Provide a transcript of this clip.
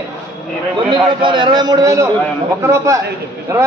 9 రూపాయలు 23,000, 1 రూపాయి.